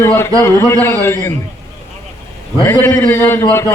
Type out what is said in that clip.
వర్గ విభజన జరిగింది. వెంకటగిరి నియోజకవర్గం.